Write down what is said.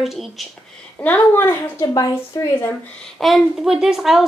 each. And I don't want to have to buy three of them. And with this, I